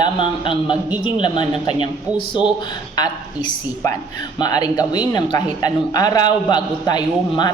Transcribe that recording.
Lamang ang magiging laman ng kanyang puso at isipan. Maaring gawin ng kahit anong araw bago tayo.